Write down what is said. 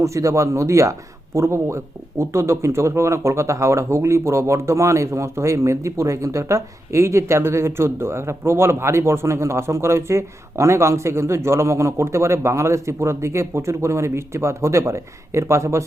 মুর্শিদাবাদ, নদিয়া, পূর্ব উত্তর দক্ষিণ 24 পরগনা, কলকাতা, হাওড়া, হুগলি, পূর্ব বর্ধমান এই সমস্ত হয়ে মেদিনীপুর হয়ে কিন্তু একটা এই যে 13 থেকে 14 একটা প্রবল ভারী বর্ষণের কিন্তু আশঙ্কা রয়েছে। অনেক অংশে কিন্তু জলমগ্ন করতে পারে। বাংলাদেশ, ত্রিপুরার দিকে প্রচুর পরিমাণে বৃষ্টিপাত হতে পারে। এর পাশাপাশি।